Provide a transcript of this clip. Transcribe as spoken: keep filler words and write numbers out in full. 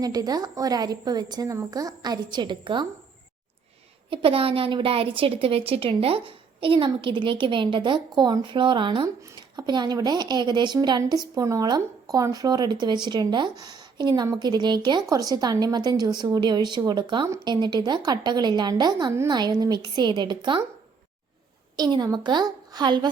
എന്നിട്ടിത് ഒരരിപ്പ് വെച്ച് നമുക്ക് അരിച്ചെടുക്കാം. ഇപ്പോൾ ദാ ഞാനിവിടെ അരിച്ചെടുത്ത് വെച്ചിട്ടുണ്ട്. ഇനി നമുക്കിതിലേക്ക് വേണ്ടത് കോൺഫ്ലോർ ആണ്. അപ്പോൾ ഞാനിവിടെ ഏകദേശം രണ്ട് സ്പൂണോളം കോൺഫ്ലോർ എടുത്ത് വെച്ചിട്ടുണ്ട്. ഇനി നമുക്കിതിലേക്ക് കുറച്ച് തണ്ണിമത്തൻ ജ്യൂസ് കൂടി ഒഴിച്ചു കൊടുക്കാം. എന്നിട്ടിത് കട്ടകളില്ലാണ്ട് നന്നായി ഒന്ന് മിക്സ് ചെയ്തെടുക്കാം. ഇനി നമുക്ക് ഹൽവ.